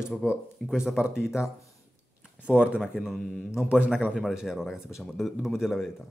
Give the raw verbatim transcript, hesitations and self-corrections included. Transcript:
Proprio in questa partita forte, ma che non, non può essere neanche la prima riserva, ragazzi, possiamo, dobbiamo dire la verità.